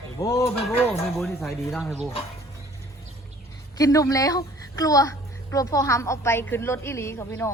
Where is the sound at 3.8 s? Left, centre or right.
Centre.